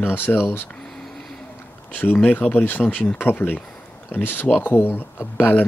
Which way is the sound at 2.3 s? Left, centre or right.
Left.